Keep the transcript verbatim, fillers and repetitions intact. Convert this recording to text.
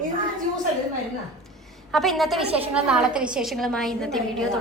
അപ്പോൾ ഇന്നത്തെ വിശേഷങ്ങളും നാളത്തെ വിശേഷങ്ങളുമായി ഇന്നത്തെ വീഡിയോ.